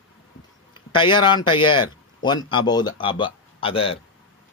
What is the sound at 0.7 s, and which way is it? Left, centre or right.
Speech, centre.